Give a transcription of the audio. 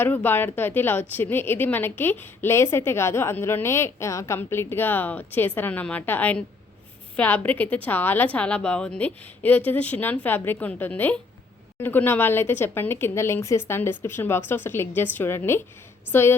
కరువు బార్డర్తో అయితే ఇలా వచ్చింది. ఇది మనకి లేస్ అయితే కాదు, అందులోనే కంప్లీట్గా చేశారన్నమాట. అండ్ ఫ్యాబ్రిక్ అయితే చాలా చాలా బాగుంది. ఇది వచ్చేసి షినాన్ ఫ్యాబ్రిక్ ఉంటుంది. అనుకున్న వాళ్ళైతే చెప్పండి, కింద లింక్స్ ఇస్తాను డిస్క్రిప్షన్ బాక్స్లో, ఒకసారి క్లిక్ చేసి చూడండి. సో ఇది.